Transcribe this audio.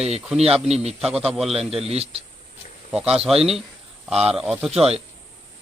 এখনই আপনি মিথ্যা কথা বললেন যে লিস্ট প্রকাশ হয়নি, আর অথচ।